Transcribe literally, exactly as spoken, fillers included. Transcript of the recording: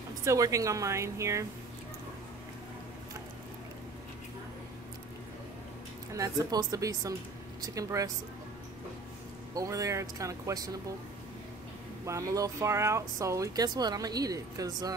I'm still working on mine here. And that's supposed to be some chicken breast over there. It's kind of questionable. But I'm a little far out, so guess what? I'm gonna eat it because uh,